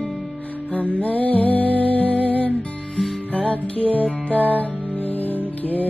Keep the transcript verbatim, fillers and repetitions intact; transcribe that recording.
Amén. Aquieta mi inquietud.